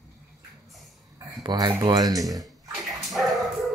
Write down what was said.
Boil, boil mi.